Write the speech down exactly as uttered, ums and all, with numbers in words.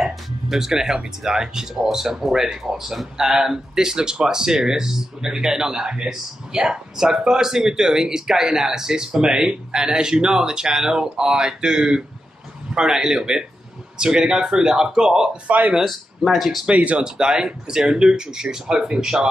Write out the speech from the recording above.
Who's gonna help me today? She's awesome, already awesome. Um, this looks quite serious. We're gonna be getting on that, I guess. Yeah. So first thing we're doing is gait analysis for me. And as you know on the channel, I do pronate a little bit. So we're gonna go through that. I've got the famous Magic Speeds on today because they're a neutral shoe, so hopefully it'll show up.